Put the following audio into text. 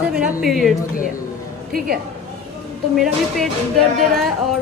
मेरा पीरियड्स भी है, ठीक है, तो मेरा भी पेट दर्द दे रहा है और।